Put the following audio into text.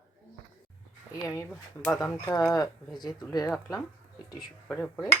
এই আমি বাদামটা ভেজে তুলে রাখলাম টিস্যু পেপারের উপরে।